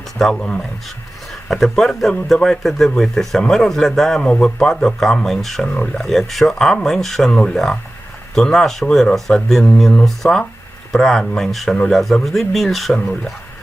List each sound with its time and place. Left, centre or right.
0.2 s a man's voice: centre
5.7 s speech: centre
6.0 s a man's voice: centre